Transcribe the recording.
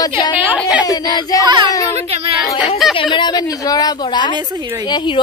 Cameraman নিজৰা বৰা। আমি আছো হিৰইন।